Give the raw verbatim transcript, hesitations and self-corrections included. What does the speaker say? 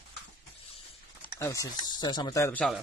哎呦，这在上面待的不下来。